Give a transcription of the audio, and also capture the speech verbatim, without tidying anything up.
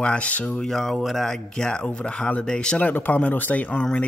I show y'all what I got over the holiday. Shout out to Palmetto State Armory.